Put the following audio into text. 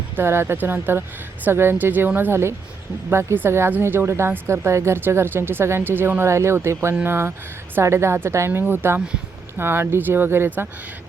तर त्याच्यानंतर सगळ्यांचे जेवणं झाले. बाकी सगळे अजूनही जेवढे डान्स करताय, घरच्यांचे सगळ्यांचे जेवणं राहिले होते. पण 10:30चा टायमिंग होता DJ वगैरेचा.